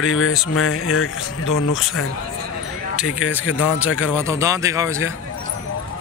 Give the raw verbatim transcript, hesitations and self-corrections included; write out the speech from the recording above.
हुए इसमें एक दो नुक्स हैं, ठीक है। इसके दांत चेक करवाता हूँ, दांत दिखाओ इसके।